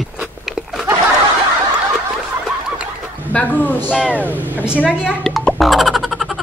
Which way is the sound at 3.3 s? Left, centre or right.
Left.